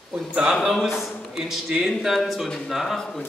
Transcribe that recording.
Und daraus entstehen dann so nach und